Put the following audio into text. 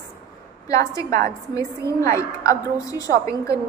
Plastic bags may seem like a grocery shopping.